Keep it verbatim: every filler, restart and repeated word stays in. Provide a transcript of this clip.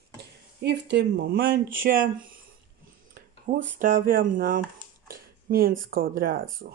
I w tym momencie ustawiam na mięsko od razu.